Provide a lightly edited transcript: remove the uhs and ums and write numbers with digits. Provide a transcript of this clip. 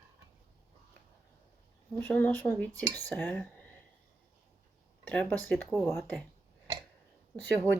Вже в нашому віці все. Треба слідкувати. Сьогодні.